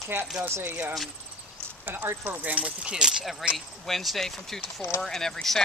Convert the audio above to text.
Kat does an art program with the kids every Wednesday from 2 to 4 and every Saturday.